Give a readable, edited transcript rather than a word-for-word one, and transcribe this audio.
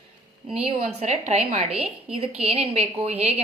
ನೀವು ಒಂದ್ಸರಿ ಟ್ರೈ ಮಾಡಿ. ಇದಕ್ಕೆ ಏನೇನು ಬೇಕು, ಹೇಗೆ.